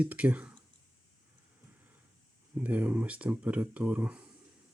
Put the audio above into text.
Сітки. Дивимось температуру.